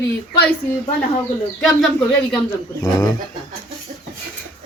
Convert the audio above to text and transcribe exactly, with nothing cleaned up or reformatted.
কইছি বানা হয়ে গেল, গামজাম করবে, আমি গামজাম করবি। হুম।